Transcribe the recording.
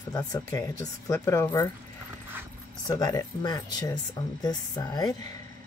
But that's okay. I just flip it over so that it matches on this side.